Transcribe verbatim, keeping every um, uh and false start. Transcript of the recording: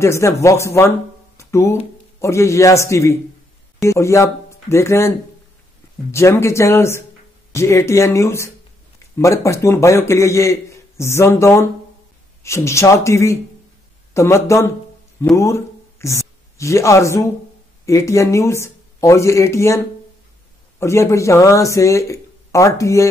देख सकते हैं box one two और ये यस टीवी और ये आप देख रहे हैं जेम के चैनल्स, ये A T N news. हमारे पश्तून भाइयों के लिए ये जंदौन, शमशाद टीवी, तमद्दन, नूर, ये आरजू, A T N news और ये A T N और ये फिर यहाँ से R T A.